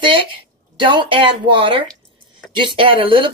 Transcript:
Thick, don't add water. Just add a little